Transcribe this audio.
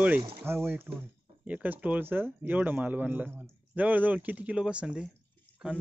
टोळे. हा, व एक टोळी. एकच टोळचं एवढं माल बनला. जवळजवळ किती किलो बसन ते?